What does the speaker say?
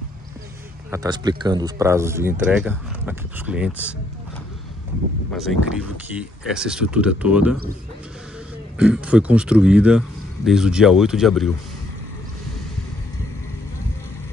Ela está explicando os prazos de entrega aqui para os clientes. Mas é incrível que essa estrutura toda foi construída desde o dia 8 de abril.